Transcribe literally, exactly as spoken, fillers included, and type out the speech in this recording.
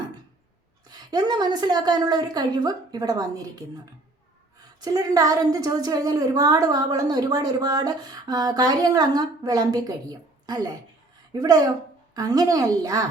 എന്ന് മനസ്സിലാക്കാനുള്ള ഒരു കഴിവ് ഇവിടെ വന്നിരിക്കുന്നു. ചിലരുണ്ട്, ആരെന്ത് ചോദിച്ചു കഴിഞ്ഞാൽ ഒരുപാട് വാവളന്ന് ഒരുപാട് ഒരുപാട് കാര്യങ്ങളങ്ങ് വിളമ്പി കഴിയും, അല്ലേ? ഇവിടെയോ അങ്ങനെയല്ല.